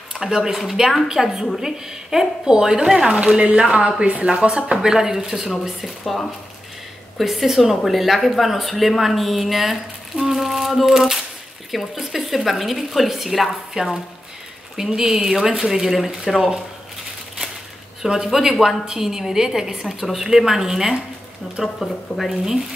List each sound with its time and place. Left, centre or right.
0.1 s a woman's voice: centre
3.1 s a woman's voice: centre
18.0 s a woman's voice: centre
21.7 s speech: centre